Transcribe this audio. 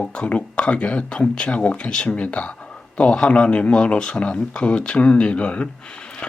거룩하게 통치하고 계십니다. 또 하나님으로서는 그 진리를